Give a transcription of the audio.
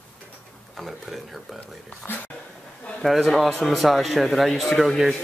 I'm going to put it in her butt later. That is an awesome massage chair that I used to go here.